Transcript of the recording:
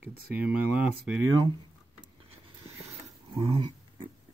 You could see in my last video. Well,